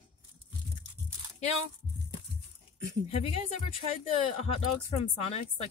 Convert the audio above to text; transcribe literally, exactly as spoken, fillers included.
You know, have you guys ever tried the hot dogs from Sonic's? Like,